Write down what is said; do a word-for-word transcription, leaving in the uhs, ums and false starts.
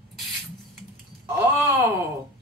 Oh!